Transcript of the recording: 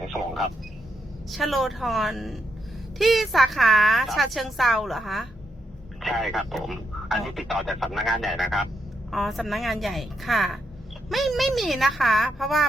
ส่งครับ ชโลธร ที่สาขาฉะเชิงเทราเหรอคะ ใช่ครับผม อันนี้ติดต่อจากสำนักงานใหญ่นะครับ อ๋อสำนักงานใหญ่ค่ะ ไม่มีนะคะ เพราะว่า